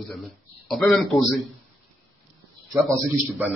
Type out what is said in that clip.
Les mains. On peut même causer. Tu vas penser que je te banalise.